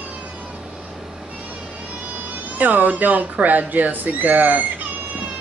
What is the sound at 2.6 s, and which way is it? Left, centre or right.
A woman's voice, right.